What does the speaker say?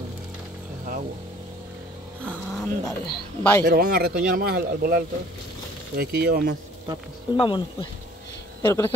Es agua. Ándale, vaya. Pero van a retoñar más al volar todo. Pues aquí lleva más papas. Vámonos pues. Pero crees que